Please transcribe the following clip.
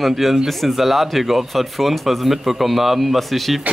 Und ihr ein bisschen Salat hier geopfert für uns, weil sie mitbekommen haben, was hier schief